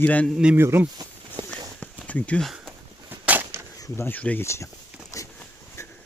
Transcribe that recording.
İlgilenemiyorum. Çünkü şuradan şuraya geçeceğim.